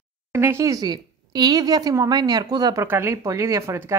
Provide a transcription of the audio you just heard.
Συνεχίζει. Η ίδια θυμωμένη αρκούδα προκαλεί πολύ διαφορετικά.